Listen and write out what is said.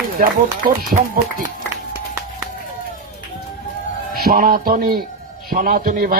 দেবোত্তর সম্পত্তি সনাতনী।